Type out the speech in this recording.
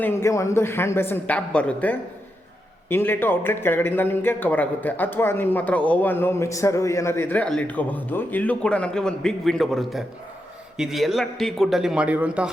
ನಿಮಗೆ ಒಂದು hand besan tap ಬರುತ್ತೆ. ಇನ್ಲೆಟು ಔಟ್ಲೆಟ್ ಕೆಳಗಡೆಯಿಂದ ನಿಮಗೆ ಕವರ್ ಆಗುತ್ತೆ. ಅಥವಾ ನಿಮ್ಮ ಹತ್ರ ಓವನ್ನು, ಮಿಕ್ಸರು ಏನಾದ್ರು ಇದ್ದರೆ ಅಲ್ಲಿ ಇಟ್ಕೋಬಹುದು. ಇಲ್ಲೂ ಕೂಡ ನಮಗೆ ಒಂದು ಬಿಗ್ ವಿಂಡೋ ಬರುತ್ತೆ. ಇದು ಎಲ್ಲ ಟೀಕ್ ವುಡ್ಡಲ್ಲಿ ಮಾಡಿರುವಂಥ.